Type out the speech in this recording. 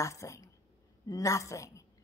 Nothing. Nothing.